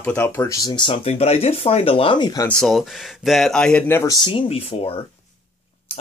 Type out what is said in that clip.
Without purchasing something, but I did find a Lamy pencil that I had never seen before.